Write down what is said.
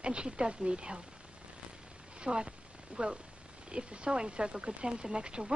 And she does need help. So well, if the sewing circle could send some extra work.